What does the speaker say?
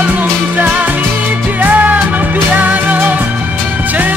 Allontani piano piano.